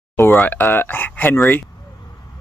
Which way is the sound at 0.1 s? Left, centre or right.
Left.